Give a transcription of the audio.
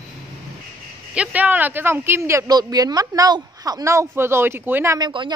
Tiếp theo là cái dòng kim điệp đột biến mắt nâu, họng nâu. Vừa rồi thì cuối năm em có nhập.